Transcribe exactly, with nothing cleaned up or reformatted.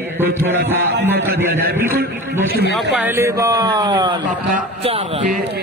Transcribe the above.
को थोड़ा सा मौका दिया जाए। बिल्कुल। अब पहली बॉल आपका चार रन।